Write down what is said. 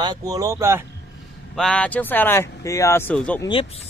Đấy, cua lốp đây. Và chiếc xe này thì sử dụng nhíp.